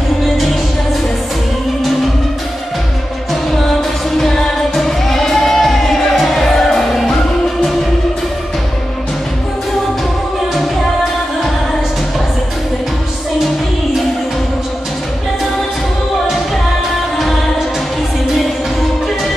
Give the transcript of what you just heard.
Me deixas assim, tão apaixonada, tão forte, que mim. Quando tu me olhavas, quase que perco os sentidos. Estou presa nas tuas garras e sem medo do perigo.